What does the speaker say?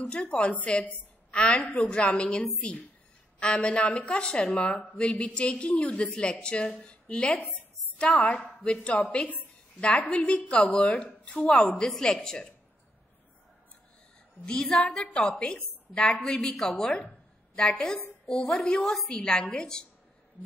Computer Concepts and Programming in C. I am Anamika Sharma, will be taking you this lecture. Let's start with topics that will be covered throughout this lecture. These are the topics that will be covered, that is, overview of C language,